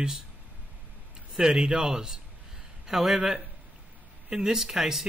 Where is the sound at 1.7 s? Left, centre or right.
Centre.